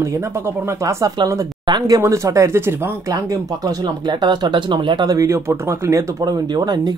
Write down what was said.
என்ன பார்க்க போறோம்னா, clash of clan வந்து கிளான் கேம் வந்து ஸ்டார்ட் ஆயிருச்சு. சரி வாங்க கிளான் கேம் பார்க்கலாம். சொல்லி நமக்கு லேட்டாக தான் ஸ்டார்ட் ஆச்சு. நம்ம லேட்டாக தான் வீடியோ போட்டிருக்கோம். ஆக்சுவலி நேற்று போட வேண்டிய நான் இன்னைக்கு.